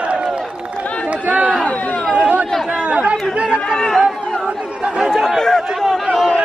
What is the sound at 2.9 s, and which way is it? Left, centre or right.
Chatter, right.